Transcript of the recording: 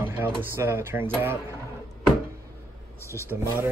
On how this turns out. It's just a modern